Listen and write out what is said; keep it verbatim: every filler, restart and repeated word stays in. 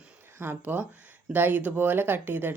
അപ്പോൾ ഇതാ ഇതുപോലെ കട്ട് ചെയ്തെടുത്ത്.